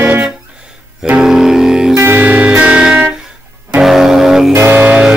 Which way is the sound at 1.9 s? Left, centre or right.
Right.